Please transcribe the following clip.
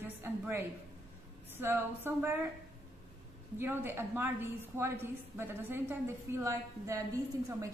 And brave. So somewhere, you know, they admire these qualities, but at the same time they feel like that these things are making